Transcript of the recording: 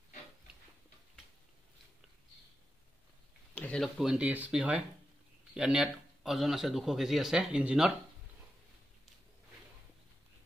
এই 20 HP হয়। ইয়াৰ net ওজন আছে 200 কেজি আছে ইঞ্জিনৰ।